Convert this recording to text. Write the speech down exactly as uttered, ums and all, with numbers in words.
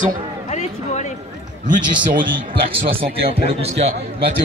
Allez Thibaut, allez. Luigi Serodi, plaque soixante et un pour le Bouscat. Matteo.